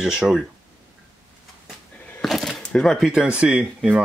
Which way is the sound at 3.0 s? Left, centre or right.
Centre.